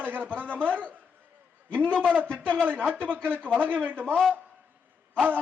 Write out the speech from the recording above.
பிரதமர் இன்னும் பல திட்டங்களை நாட்டு மக்களுக்கு வழங்க வேண்டுமா?